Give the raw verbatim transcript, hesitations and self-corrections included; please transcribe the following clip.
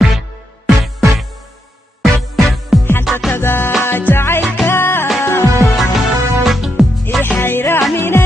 Xantatada jacaylka.